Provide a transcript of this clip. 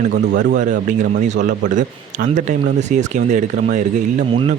வந்து வருவார் அப்படிங்கிற மாதிரி சொல்லப்படுது. அந்த டைமில் வந்து சிஎஸ்கே வந்து எடுக்கிற மாதிரி இருக்குது. இல்லை முன்ன.